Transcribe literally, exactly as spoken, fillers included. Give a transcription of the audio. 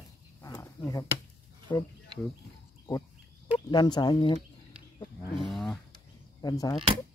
อ่านี่ครับ ปึ๊บ ปึ๊บ กดปุ๊บดันสายอย่างนี้ครับ อ๋อ ดันสาย